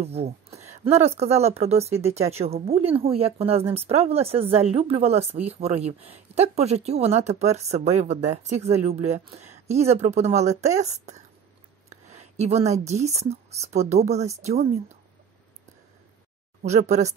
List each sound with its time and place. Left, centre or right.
0.0 s a woman's voice: right
16.6 s speech: right